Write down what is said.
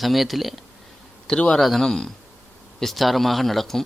சமயத்திலே திருவாராதனம் விஸ்தாரமாக நடக்கும்.